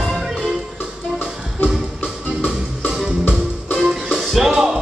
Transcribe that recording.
So.